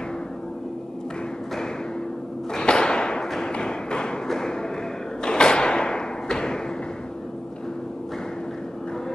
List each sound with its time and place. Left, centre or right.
2.5 s whip: left
3.3 s music: centre
4.3 s a sound: centre
5.2 s thump: left